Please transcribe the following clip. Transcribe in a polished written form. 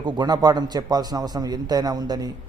గుణపాఠం చెప్పాల్సిన అవసరం ఎంతైనా ఉందని.